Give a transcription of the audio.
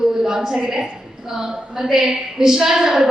Launch ಆಗಿದೆ. ಮತ್ತೆ ವಿಶ್ವಾಸ್ ಅವರು.